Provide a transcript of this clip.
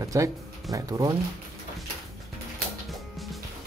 Cek naik turun.